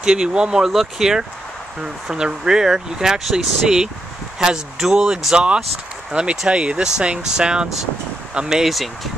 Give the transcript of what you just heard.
Give you one more look here from the rear. You can actually see has dual exhaust. And let me tell you, this thing sounds amazing.